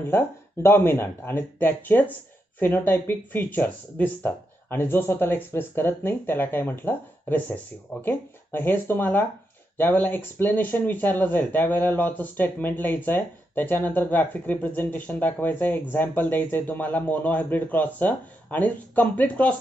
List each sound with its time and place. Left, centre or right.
0.1 s speech: left